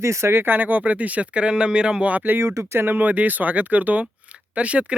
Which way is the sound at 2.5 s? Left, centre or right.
Right.